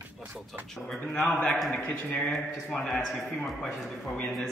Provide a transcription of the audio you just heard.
Nice little touch. We're now back in the kitchen area. Just wanted to ask you a few more questions before we end this.